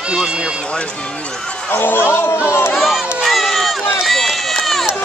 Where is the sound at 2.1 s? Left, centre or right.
Left.